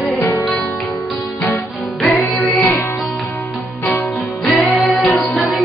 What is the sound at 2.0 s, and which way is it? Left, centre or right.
Music, centre.